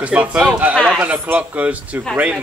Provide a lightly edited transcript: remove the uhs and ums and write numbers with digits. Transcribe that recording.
Because my phone at 11 o'clock goes to grey.